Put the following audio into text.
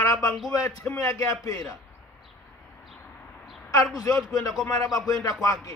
Maraba nguva yetemu yake yapera. Ari kuziva Kuti kuenda kwaMaraba kuenda kwake.